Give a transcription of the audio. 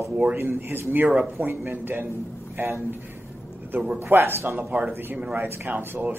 War in his mere appointment and the request on the part of the Human Rights Council.